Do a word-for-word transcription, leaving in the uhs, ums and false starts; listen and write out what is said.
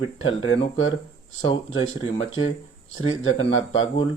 विठ्ठल रेणुकर, सौ जयश्री मचे, श्री जगन्नाथ बागुल.